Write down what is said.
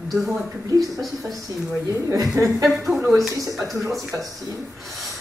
Devant un public, c'est pas si facile, vous voyez. Pour nous aussi, c'est pas toujours si facile.